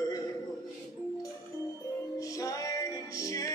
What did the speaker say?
Shining.